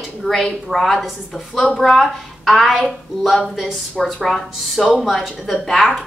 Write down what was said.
Gray bra. This is the Flow bra. I love this sports bra so much. The back